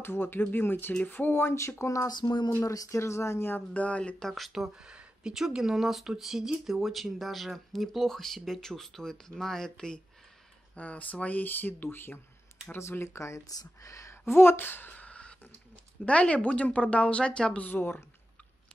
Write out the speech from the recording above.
Вот, любимый телефончик у нас мы ему на растерзание отдали. Так что Пичугин у нас тут сидит и очень даже неплохо себя чувствует на этой своей сидухе. Развлекается. Вот. Далее будем продолжать обзор.